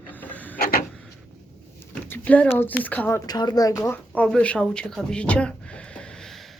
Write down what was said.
Tiplera odzyskałem czarnego. O, mysza ucieka, widzicie?